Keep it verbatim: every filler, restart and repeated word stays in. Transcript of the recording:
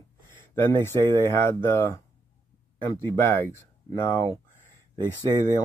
Then they say they had the empty bags. Now, they say they